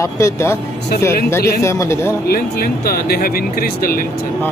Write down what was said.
Carpet, sir, length, that is same only there. Length, they have increased the length, sir.